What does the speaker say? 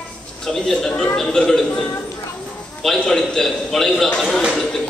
கவிஞர் நண்பர்களுக்கும் வாய்ப்பளித்த வளைகுடா தமிழ் மன்றத்திற்கும்.